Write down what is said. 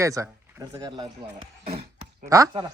घ्यायचा. खर्च करायला लागतो तुम्हाला. हा.